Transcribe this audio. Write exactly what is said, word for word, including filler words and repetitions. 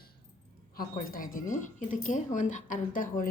ಹಾಕ್ಕೊಳ್ತಾ ಇದ್ದೀನಿ. ಇದಕ್ಕೆ ಒಂದು ಅರ್ಧ ಹೋಳಿಗೆ.